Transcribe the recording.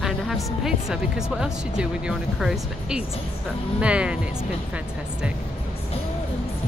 And have some pizza, because what else do you do when you're on a cruise but eat? But man, it's been fantastic.